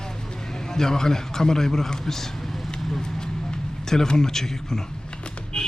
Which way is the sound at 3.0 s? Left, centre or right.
Left.